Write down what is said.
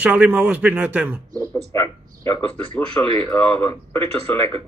Šalima, ozbiljna je tema. Ako ste slušali, priča se o nekakvom